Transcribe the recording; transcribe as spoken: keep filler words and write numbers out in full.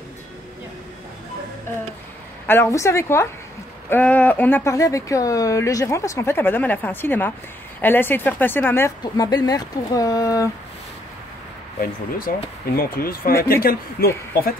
Alors, vous savez quoi? Euh, On a parlé avec euh, le gérant parce qu'en fait, la madame, elle a fait un cinéma. Elle a essayé de faire passer ma mère, pour- ma belle-mère pour. euh, Bah, une voleuse, hein, une menteuse, enfin Mais- quelqu'un. Non, en fait,